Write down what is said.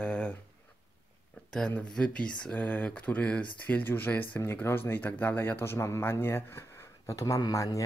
Ten wypis, który stwierdził, że jestem niegroźny i tak dalej. Ja to, że mam manię, no to mam manię.